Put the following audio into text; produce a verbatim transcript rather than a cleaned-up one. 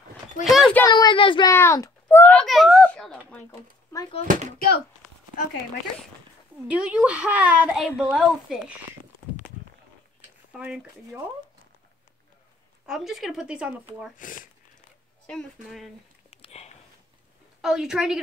Wait, Who's gonna win this round? Okay, shut up, Michael. Michael, go. Okay, my turn. Do you have a blowfish? Fine, y'all. I'm just gonna put these on the floor. Same with mine. Oh, you're trying to get